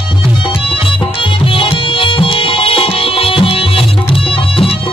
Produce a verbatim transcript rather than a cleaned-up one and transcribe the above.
(no speech)